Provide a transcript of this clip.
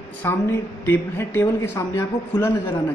सामने टेबल है, टेबल के सामने आपको खुला नजर आना।